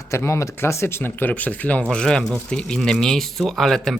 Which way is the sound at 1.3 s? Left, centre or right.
Left.